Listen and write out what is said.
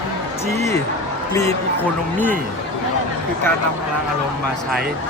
G Green Economy คือการนำพลังอารมณ์มาใช้